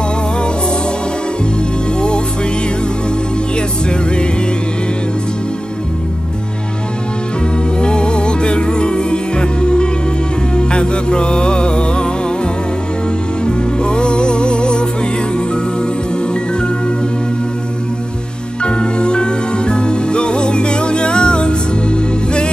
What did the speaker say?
Oh, for you, yes there is. Oh, there's room at the cross. Oh, for you. Though millions.